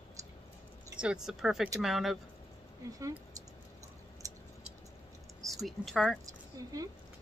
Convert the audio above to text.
So it's the perfect amount of sweet and tart.